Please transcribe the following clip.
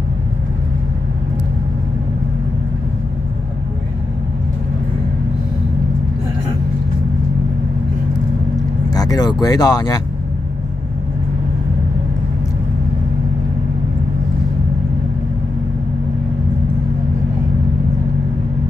Cả cái đồi quế to nha.